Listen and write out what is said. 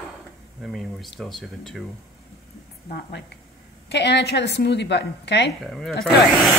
I mean, we still see the 2. It's not like... Okay, and I try the smoothie button, okay? Okay, I'm going to try it.